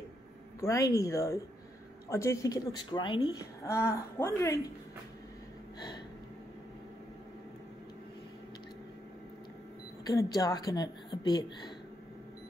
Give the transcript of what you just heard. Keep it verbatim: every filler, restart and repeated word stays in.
Grainy though. I do think it looks grainy. Uh, wondering, I'm going to darken it a bit.